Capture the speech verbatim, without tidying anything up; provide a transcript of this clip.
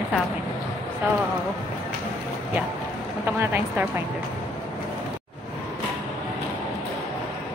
Sa akin. So, yeah. Punta muna tayong Starfinder.